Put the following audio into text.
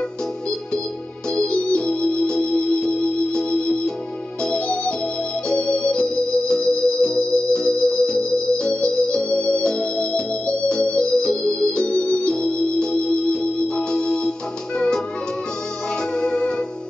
(no speech)